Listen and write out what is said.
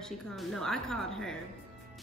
She called, no, I called her.